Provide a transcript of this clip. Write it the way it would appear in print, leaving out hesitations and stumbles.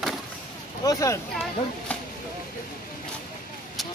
O sir.